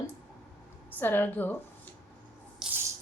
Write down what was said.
सरळ घेऊ.